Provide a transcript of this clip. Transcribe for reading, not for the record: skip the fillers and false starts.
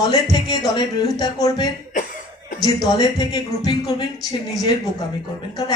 দলে থেকে দলের বিরোধিতা করবেন, যে দলে থেকে গ্রুপিং করবেন, সে নিজের বোকামি করবেন। কারণ।